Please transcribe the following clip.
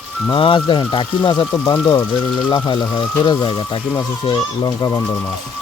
মাছ দেখেন, টাকি মাছ এত বান্দর লাফায় লাফায় পড়ে যায়। টাকি মাছ হচ্ছে লঙ্কা বান্দর মাছ।